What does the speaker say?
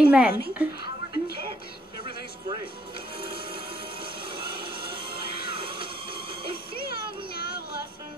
Men. How are the kids? Everything's great. Is she having adolescent?